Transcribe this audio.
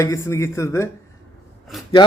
Belgesini getirdi.